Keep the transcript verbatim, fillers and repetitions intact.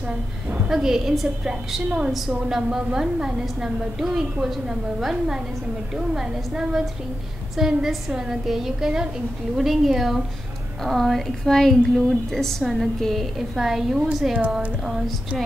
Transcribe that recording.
One. Okay, in subtraction also, number one minus number two equals to number one minus number two minus number three. So in this one, okay, you cannot including here. Uh, if I include this one, okay, if I use here a string.